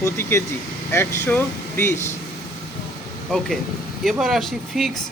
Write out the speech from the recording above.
প্রতি কেজি 120। ওকে, এবার আসি ফিক্সড।